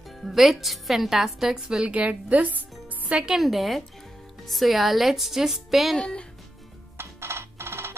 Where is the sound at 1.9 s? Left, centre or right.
Right.